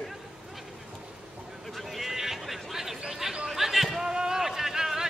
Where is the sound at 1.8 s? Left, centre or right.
Centre.